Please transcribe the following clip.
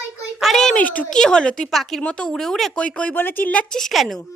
আরে মিষ্টু, কি হলো? তুই পাখির মতো উড়ে উড়ে কই কই বলে চিল্লাচ্ছিস কেন?